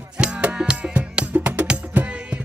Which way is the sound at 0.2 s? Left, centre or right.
Right.